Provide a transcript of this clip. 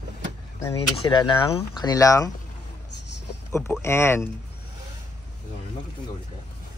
Namili sila ng kanilang upuan. 얼마큼 좀 더 올릴까요?